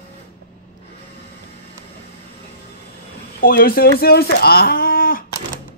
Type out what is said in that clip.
오, 열쇠, 열쇠, 열쇠! 아!